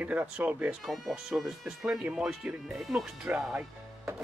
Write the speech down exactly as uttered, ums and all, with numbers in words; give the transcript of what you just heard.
Into that soil-based compost, so there's, there's plenty of moisture in there. It looks dry.